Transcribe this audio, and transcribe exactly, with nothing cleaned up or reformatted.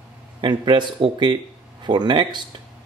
and press OK for next.